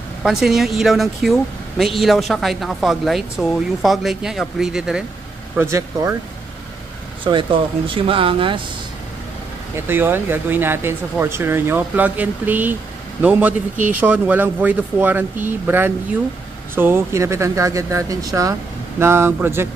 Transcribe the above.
Pansin niyo yung ilaw ng Q. May ilaw siya kahit naka-fog light. So, yung fog light niya, i-upgraded na rin. Projector. So, ito, kung gusto nyo maangas, ito yon gagawin natin sa Fortuner nyo. Plug and play, no modification, walang void of warranty, brand new. So, kinapitan kagad natin siya ng projector.